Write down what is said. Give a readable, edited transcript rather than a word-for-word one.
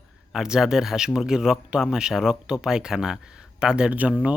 আর যাদের হাঁস মুরগির রক্ত আমাশা, রক্ত পায়খানা, তাদের জন্য।